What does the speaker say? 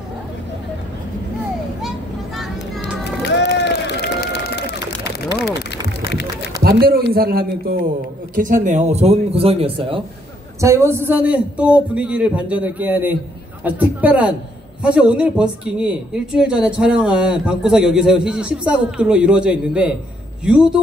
반대로 인사를 하면 또 괜찮네요. 좋은 구성이었어요. 자, 이번 순서는 또 분위기를 반전을 깨하는 아주 특별한, 사실 오늘 버스킹이 일주일 전에 촬영한 방구석 여기서요 시즌 14곡들로 이루어져 있는데 유독